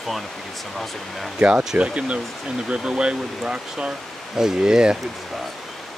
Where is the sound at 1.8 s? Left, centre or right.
Right.